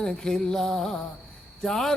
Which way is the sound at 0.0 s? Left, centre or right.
Centre.